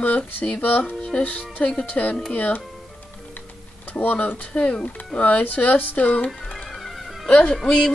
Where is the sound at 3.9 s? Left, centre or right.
Left.